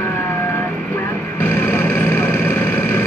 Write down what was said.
West.